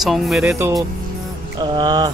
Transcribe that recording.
Song मेरे तो।